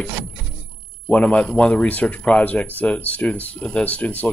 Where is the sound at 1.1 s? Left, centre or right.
Left.